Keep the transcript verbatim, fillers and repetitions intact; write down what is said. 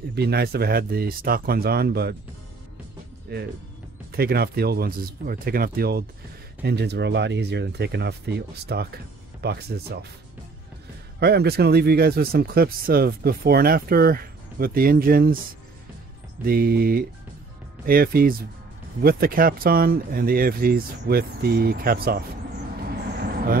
It'd be nice if I had the stock ones on, but it, taking off the old ones is, or taking off the old engines were a lot easier than taking off the stock boxes itself. All right, I'm just gonna leave you guys with some clips of before and after with the engines, the A F Es with the caps on and the A F Es with the caps off. Uh,